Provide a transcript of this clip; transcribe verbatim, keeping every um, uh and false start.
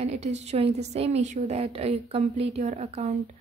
And it is showing the same issue that uh, you complete your account.